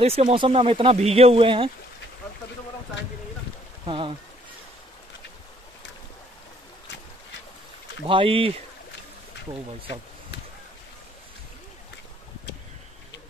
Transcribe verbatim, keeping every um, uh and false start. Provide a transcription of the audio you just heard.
बारिश के मौसम में हम इतना भीगे हुए हैं। हाँ भाई, ओ भाई साहब।